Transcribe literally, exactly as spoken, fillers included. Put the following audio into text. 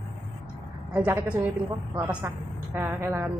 Ay, jacket kasi yung ngipin ko, mga basta. Kaya kailangan.